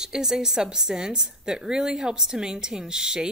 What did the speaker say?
Is a substance that really helps to maintain shape.